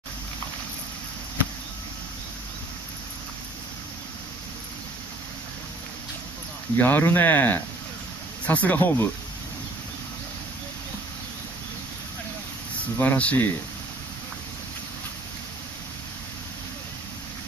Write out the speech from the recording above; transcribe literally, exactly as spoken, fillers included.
やるね。さすがホーム。素晴らしい。